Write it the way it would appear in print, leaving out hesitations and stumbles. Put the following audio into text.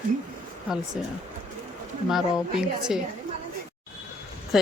હાલશે. મારો આવો પિંક છે.